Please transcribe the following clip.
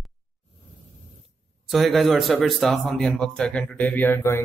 So hey guys, what's up? It's Taha from the Unbox Tech, and today we are going